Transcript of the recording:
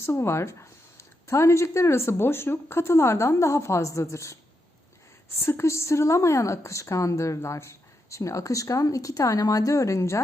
Sıvı var. Tanecikler arası boşluk katılardan daha fazladır. Sıkıştırılamayan akışkandırlar. Şimdi akışkan iki tane madde öğreneceğiz.